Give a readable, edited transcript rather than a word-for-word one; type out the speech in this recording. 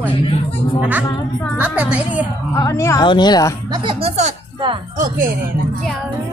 นะคะ รับแบบไหนดี เอาอันนี้เหรอ เอานี้เหรอ รับแบบเงินสด จ้ะ โอเคเลยนะคะ